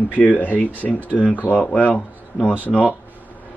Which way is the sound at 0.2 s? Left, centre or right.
Left.